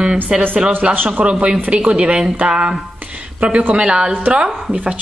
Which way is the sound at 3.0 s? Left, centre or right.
Right.